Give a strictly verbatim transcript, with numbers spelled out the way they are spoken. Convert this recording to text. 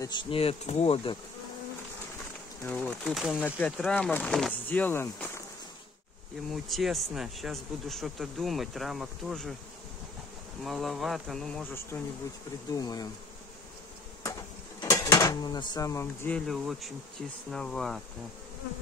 Точнее, отводок. Вот. Тут он на пять рамок был сделан. Ему тесно. Сейчас буду что-то думать. Рамок тоже маловато. Ну, может, что-нибудь придумаем. Ему на самом деле очень тесновато.